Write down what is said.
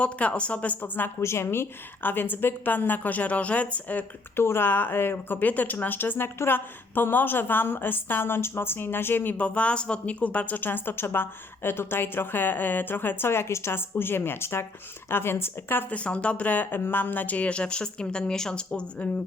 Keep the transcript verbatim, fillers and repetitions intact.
Spotka osobę spod znaku ziemi, a więc byk, panna, koziorożec, która, kobietę czy mężczyznę, która pomoże Wam stanąć mocniej na ziemi, bo Was, wodników, bardzo często trzeba tutaj trochę, trochę co jakiś czas uziemiać, tak? A więc karty są dobre. Mam nadzieję, że wszystkim ten miesiąc